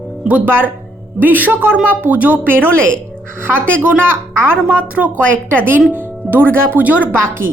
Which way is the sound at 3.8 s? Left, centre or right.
Right.